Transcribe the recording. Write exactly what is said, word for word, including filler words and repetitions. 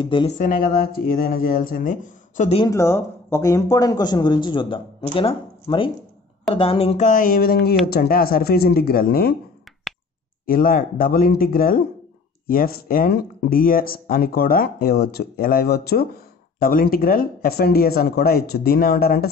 ఇది తెలిస్తేనే కదా ఏదైనా చేయాల్సింది. సో దీంట్లో ఒక ఇంపార్టెంట్ క్వశ్చన్ గురించి చూద్దాం, ఓకేనా. మరి దాన్ని ఇంకా ఏ విధంగా ఇవ్వచ్చు అంటే ఆ సర్ఫేస్ ఇంటిగ్రల్ని ఇలా డబుల్ ఇంటిగ్రల్ ఎఫ్ఎన్డిఎస్ అని కూడా ఇవ్వచ్చు. ఎలా ఇవ్వచ్చు? డబుల్ ఇంటిగ్రల్ ఎఫ్ఎన్డిఎస్ అని కూడా ఇవ్వచ్చు. దీన్ని ఏమంటారంటే